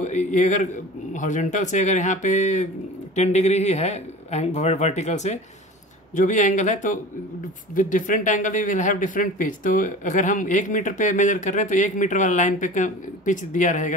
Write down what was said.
ये अगर हॉरिजॉन्टल से अगर यहाँ पे 10 डिग्री ही है वर्टिकल से जो भी एंगल है, तो with different angle you will have different pitch. तो अगर हम 1 मीटर पे मेजर कर रहे हैं तो 1 मीटर वाला लाइन पे पिच दिया रहेगा।